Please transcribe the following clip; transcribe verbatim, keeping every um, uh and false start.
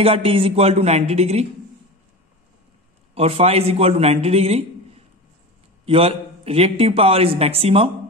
Omega t is equal to ninety degree or phi is equal to ninety degree, your reactive power is maximum.